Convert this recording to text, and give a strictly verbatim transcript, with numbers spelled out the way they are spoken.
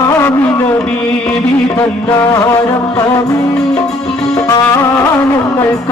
Amina Beevi തന്നാരംഭമേ ആലങ്ങൾ.